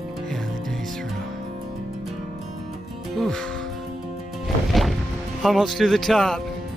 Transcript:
Yeah, the day's through. Oof. Almost to the top.